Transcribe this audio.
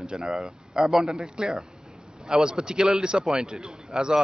General are abundantly clear. I was particularly disappointed, as